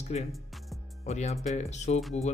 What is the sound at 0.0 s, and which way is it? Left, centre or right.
Speech, left.